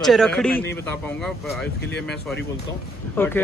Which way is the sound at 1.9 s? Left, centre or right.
Left.